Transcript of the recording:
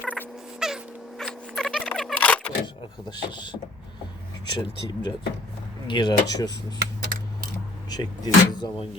Var arkadaşlar. Şu çeltiği biraz geri açıyorsunuz. Çektiğiniz zaman.